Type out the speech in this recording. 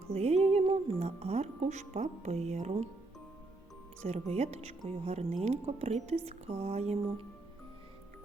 Клеюємо на аркуш паперу. Серветочкою гарненько притискаємо.